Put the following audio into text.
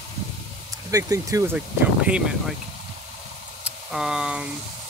The big thing too is like, you know, payment. Like,